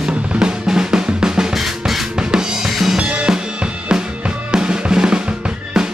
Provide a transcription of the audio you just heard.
(no speech)